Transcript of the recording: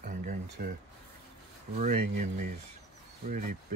I'm going to bring in these really